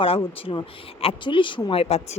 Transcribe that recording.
করা হচ্ছিল না, অ্যাকচুয়ালি সময় পাচ্ছি।